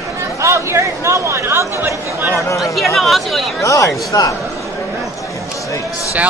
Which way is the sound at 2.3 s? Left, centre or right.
Left.